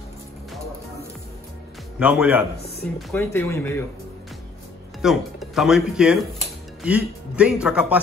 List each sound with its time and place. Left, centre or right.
2.0 s speech: centre
2.6 s speech: centre
3.1 s speech: centre
5.0 s speech: centre